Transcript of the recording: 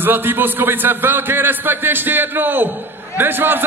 Zlatý Boskovice, velký respekt ještě jednou, než vám